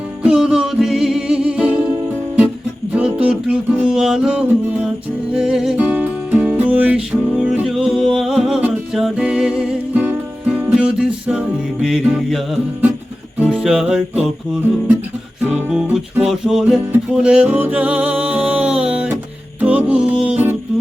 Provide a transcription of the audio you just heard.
কোনোদিন যতটুকু আলো আছে ওই সূর্য আর চাঁদে, যদি সাইবেরিয়া তুষার কখনো সবুজ ফসলে ফলেও যায়, তবুও।